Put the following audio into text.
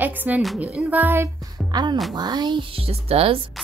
X-Men mutant vibe. I don't know why, she just does.